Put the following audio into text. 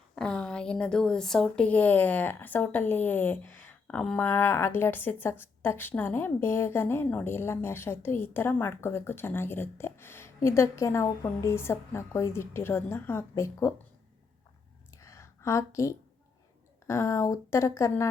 ಏನದು ಸೌಟಲ್ಲಿ ಅಗ್ಲಾಡ್ಸಿದ ತಕ್ಷಣವೇ ಬೇಗನೆ ನೋಡಿ ಎಲ್ಲ ಮ್ಯಾಶ್ ಆಯಿತು. ಈ ಥರ ಮಾಡ್ಕೋಬೇಕು, ಚೆನ್ನಾಗಿರುತ್ತೆ. ಇದಕ್ಕೆ ನಾವು ಪುಂಡಿ ಸೊಪ್ಪನ್ನ ಕೊಯ್ದಿಟ್ಟಿರೋದನ್ನ ಹಾಕಬೇಕು. ಹಾಕಿ ಉತ್ತರ ಕರ್ನಾಟಕ.